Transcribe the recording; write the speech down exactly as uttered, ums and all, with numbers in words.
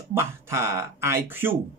ច្បាស់ថា I Q។